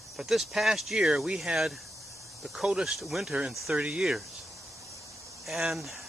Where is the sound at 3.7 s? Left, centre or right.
Right.